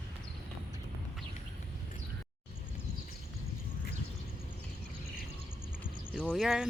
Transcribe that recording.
로열.